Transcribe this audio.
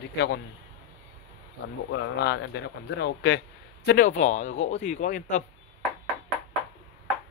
Thì keo còn toàn bộ là loa em thấy là còn rất là ok. Chất liệu vỏ gỗ thì có yên tâm.